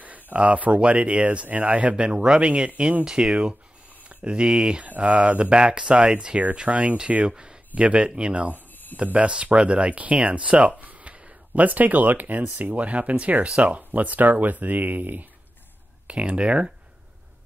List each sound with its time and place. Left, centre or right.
0.0 s speech: right
2.1 s speech: centre
2.4 s speech: right
3.1 s speech: centre
4.8 s speech: right
16.1 s speech: right